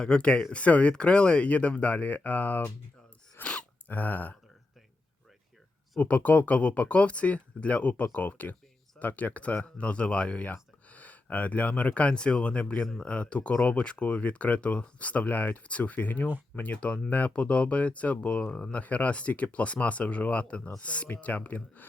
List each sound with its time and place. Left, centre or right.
0.0 s speech: centre; by 2.6 s left
3.4 s a sound: left
3.8 s speech: left
6.0 s speech: left